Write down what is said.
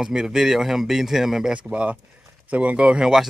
Wants me to video him beating him in basketball. So we're gonna go over here and watch.